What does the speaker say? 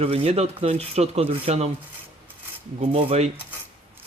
Żeby nie dotknąć szczotką drucianą gumowej.